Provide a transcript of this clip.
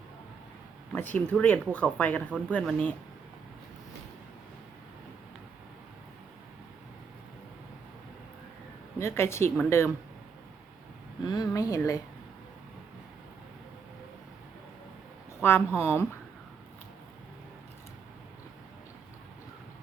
มาชิมทุเรียนภูเขาไฟกันนะคะเพื่อนๆวันนี้ เนื้อไก่ฉีกเหมือนเดิม ไม่เห็นเลย ความหอม